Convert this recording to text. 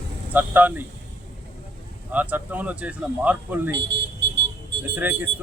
చట్టాన్ని, ఆ చట్టంలో చేసిన మార్పుల్ని వ్యతిరేకిస్తూ.